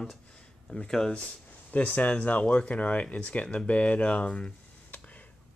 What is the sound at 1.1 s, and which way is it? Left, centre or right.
Speech, left.